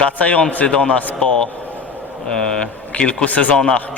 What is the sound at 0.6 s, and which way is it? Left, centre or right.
Speech, left.